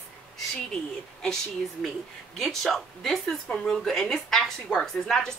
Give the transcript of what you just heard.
She did, and she is me. Get your, this is from Real Good, and this actually works. It's not just